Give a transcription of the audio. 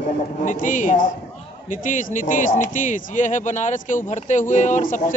नीतीश नीतीश नीतीश नीतीश, ये है बनारस के उभरते हुए और सबसे।